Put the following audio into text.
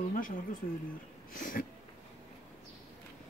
Şarkı söylüyor.